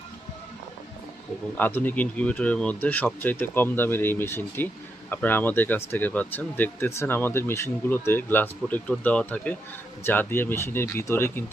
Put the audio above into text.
এবং আধুনিক ইনকিউবেটরের মধ্যে সবচাইতে কম দামের এই মেশিনটি আপনারা আমাদের কাছ থেকে পাচ্ছেন। দেখতেছেন আমাদের মেশিনগুলোতে গ্লাস প্রোটেক্টর দেওয়া থাকে, যা দিয়ে মেশিনের ভিতরে কিন্তু।